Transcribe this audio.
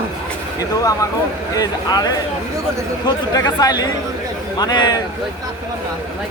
কিন্তু আমাকে এই আরে 70 টাকা চাইলি মানে।